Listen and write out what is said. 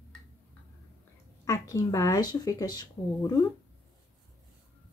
Aqui embaixo fica escuro.